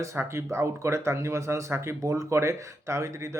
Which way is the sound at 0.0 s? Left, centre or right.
Right.